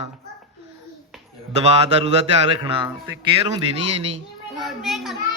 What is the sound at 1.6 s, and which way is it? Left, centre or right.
Speech, centre.